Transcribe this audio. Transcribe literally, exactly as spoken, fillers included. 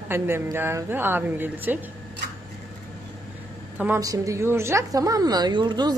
Annem geldi. Abim gelecek. Tamam, şimdi yoğuracak, tamam mı? Yoğurduğu